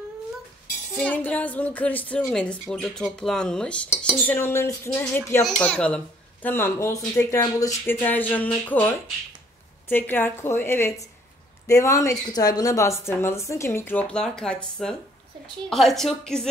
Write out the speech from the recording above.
Senin biraz bunu karıştıralım Melis. Burada toplanmış. Şimdi sen onların üstüne hep yap bakalım. Tamam olsun. Tekrar bulaşık deterjanına koy. Tekrar koy. Evet. Devam et Kutay. Buna bastırmalısın ki mikroplar kaçsın. Ay çok güzel.